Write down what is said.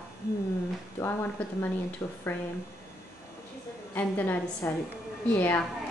Do I want to put the money into a frame? And then I decided, yeah.